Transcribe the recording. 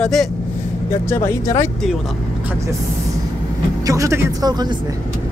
でやっちゃえばいいんじゃないっていうような感じです。局所的に使う感じですね。